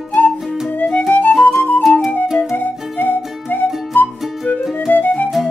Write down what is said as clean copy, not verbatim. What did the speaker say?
(no speech)